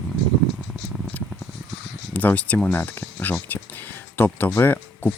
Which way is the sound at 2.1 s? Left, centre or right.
Centre.